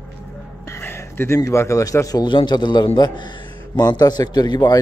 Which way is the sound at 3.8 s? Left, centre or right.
Left.